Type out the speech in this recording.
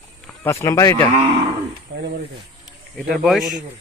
5 number এটা। 5 নম্বর এটা। এটার বয়স?